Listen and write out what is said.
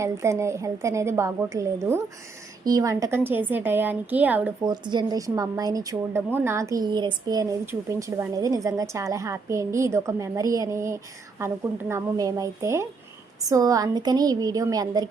Health అనేది బాగోట్లేదు. ఈ వంటకం చేసే టయానికి ఆవిడ ఫోర్త్ జనరేషన్ మా అమ్మాయిని చూడడము, నాకు ఈ రెసిపీ అనేది చూపించడం అనేది నిజంగా చాలా హ్యాపీ అండి. ఇది ఒక మెమరీ అని అనుకుంటున్నాము మేమైతే. సో అందుకని ఈ వీడియో మీ అందరికీ.